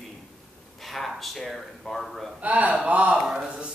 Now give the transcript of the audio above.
Pat, Cher, and Barbara. Ah, Barbara is a